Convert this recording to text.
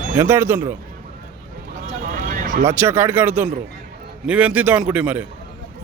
ఎంత అడుగుతుండ్రు? 1,00,000 కాడికి అడుగుతుండ్రు. నువ్వెంత ఇద్దాం అనుకుంటే మరి?